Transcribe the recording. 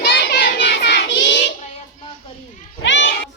ठेवण्यासाठी प्रयत्न करीन.